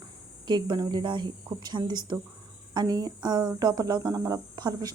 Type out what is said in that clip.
Cake बनवलेला आहे. खूप छान दिसतो आणि टॉपर लावताना मला फार प्रश्न.